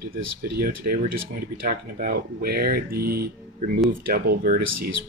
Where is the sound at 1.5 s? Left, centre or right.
Right.